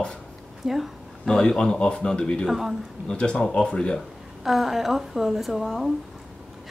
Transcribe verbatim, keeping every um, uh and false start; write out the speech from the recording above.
Off. Yeah. No, are you on or off now the video? I'm on. No, just now off already. Ah. Uh, I off for a little while.